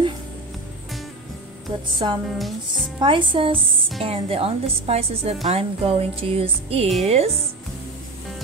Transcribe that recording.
Put some spices, and the only spices that I'm going to use is